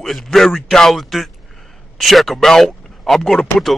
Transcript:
Is very talented. Check him out. I'm going to put the